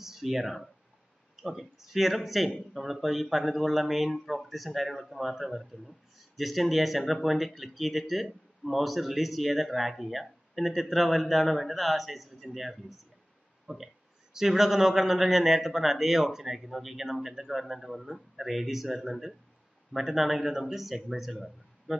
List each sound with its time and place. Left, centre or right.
0.0 s speech: centre
13.7 s speech: centre